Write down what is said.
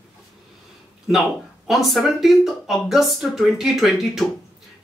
Now, on 17th August 2022,